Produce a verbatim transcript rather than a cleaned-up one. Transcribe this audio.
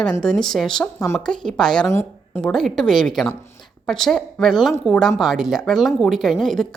വെന്തതിന് ശേഷം നമുക്ക് ഈ പയറും കൂടെ ഇട്ട് വേവിക്കണം. പക്ഷേ വെള്ളം കൂടാൻ പാടില്ല. വെള്ളം കൂടിക്കഴിഞ്ഞാൽ ഇത്.